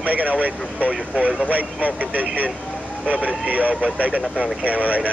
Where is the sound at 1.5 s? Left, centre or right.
Right.